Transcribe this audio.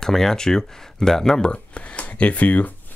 Coming at you that number. If you